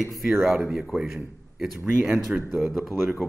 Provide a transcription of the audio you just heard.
Fear out of the equation. It's re-entered the political.